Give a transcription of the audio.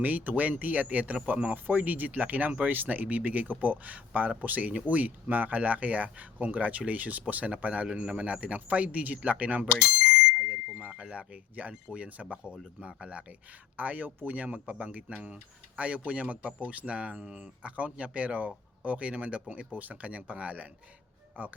May 20 at ito na po ang mga 4-digit lucky numbers na ibibigay ko po para po sa inyo. Uy, mga kalaki ah, congratulations po sa napanalo na naman natin ng 5-digit lucky numbers. Ayan po mga kalaki, diyan po yan sa Bacolod mga kalaki. Ayaw po niya magpabanggit ng, ayaw po niya magpa-post ng account niya pero okay naman daw pong i-post ang kanyang pangalan. Okay.